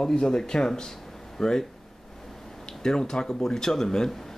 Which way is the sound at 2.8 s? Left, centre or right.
Left.